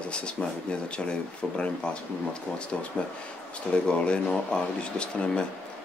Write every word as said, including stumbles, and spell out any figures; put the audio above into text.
Zase jsme hodně začali v obranném pásmu zmatkovat, z toho jsme dostali góly, no a když dostaneme